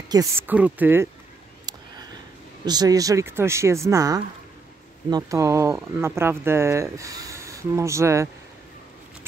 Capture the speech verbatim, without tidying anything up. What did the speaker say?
Takie skróty, że jeżeli ktoś je zna, no to naprawdę może.